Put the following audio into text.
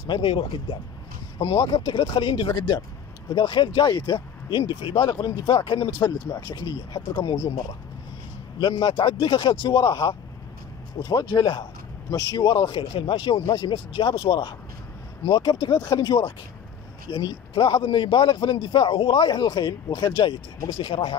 ما يبغى يروح قدام. فمواكبتك لا تخليه يندفع قدام، تلقى الخيل جايته يندفع، يبالغ في الاندفاع كأنه متفلت معك شكليا حتى لو كان موزون مرة. لما تعديك الخيل تصير وراها وتوجه لها، تمشي ورا الخيل، الخيل ماشية وانت ماشي بنفس الجهة بس وراها. مواكبتك لا تخليه يمشي وراك، يعني تلاحظ انه يبالغ في الاندفاع وهو رايح للخيل والخيل جايته، مو قصدي الخيل رايح.